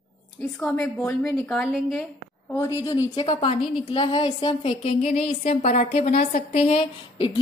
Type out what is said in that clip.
इसको हम एक बोल में निकाल लेंगे और ये जो नीचे का पानी निकला है इसे हम फेंकेंगे नहीं, इससे हम पराठे बना सकते हैं, इडली।